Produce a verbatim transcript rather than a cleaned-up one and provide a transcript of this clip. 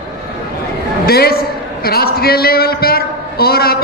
देश राष्ट्रीय लेवल पर और।